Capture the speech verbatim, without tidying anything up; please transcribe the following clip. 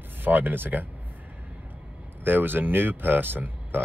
Five minutes ago, there was a new person that